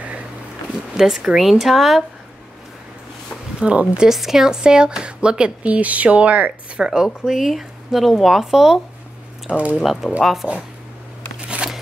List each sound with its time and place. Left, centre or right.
0.9 s speech: centre
3.5 s speech: right
4.1 s speech: centre
5.7 s speech: right
6.8 s speech: centre
9.5 s speech: right
10.2 s speech: centre
11.3 s shuffling cards: right